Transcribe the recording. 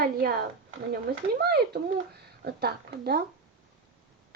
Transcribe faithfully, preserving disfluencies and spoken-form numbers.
Я на ньому знімаю, тому отак от, да?